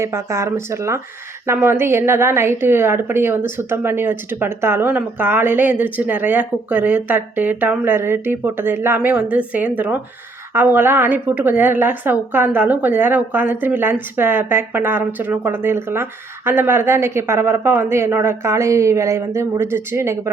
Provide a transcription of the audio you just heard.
பார்க்க ஆரம்பிச்சிடலாம். நம்ம வந்து என்ன தான் நைட்டு அடுப்படியை வந்து சுத்தம் பண்ணி வச்சுட்டு படுத்தாலும் நம்ம காலையில் எழுந்திரிச்சி நிறையா குக்கரு, தட்டு, டம்ளரு, டீ போட்டது எல்லாமே வந்து சேர்ந்துரும். அவங்களாம் அனுப்பிவிட்டு கொஞ்ச நேரம் ரிலாக்ஸாக உட்காந்தாலும் கொஞ்ச நேரம் உட்காந்து திரும்பி லன்ச் பேக் பண்ண ஆரம்பிச்சிடணும் குழந்தைகளுக்கெல்லாம். அந்த மாதிரி தான் இன்றைக்கி பரபரப்பாக வந்து என்னோடய காலை வேலை வந்து முடிஞ்சிச்சு. இன்றைக்கி.